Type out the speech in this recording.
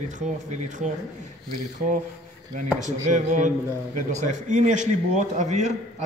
ולדחוף ולדחוף ולדחוף, ואני מסובב עוד ודוחף. אם יש לי בועות אוויר.